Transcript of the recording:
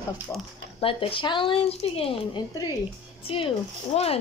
Puffball. Let the challenge begin in 3, 2, 1.